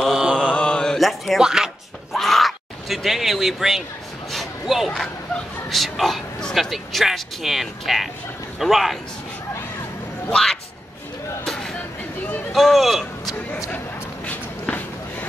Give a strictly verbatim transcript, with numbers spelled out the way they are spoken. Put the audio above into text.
Left hand What? March. What? Today we bring, whoa, oh, disgusting trash can cat. Arise. What? Oh.